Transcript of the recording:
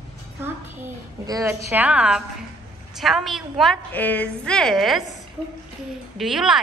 Coffee. Good job. Tell me, what is this? Cookie. Do you like?